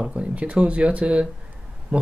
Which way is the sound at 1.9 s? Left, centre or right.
Centre.